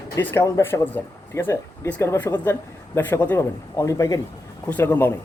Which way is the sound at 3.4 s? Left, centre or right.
Left.